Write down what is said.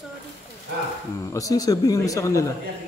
O sige, sabihin mo sa kanila.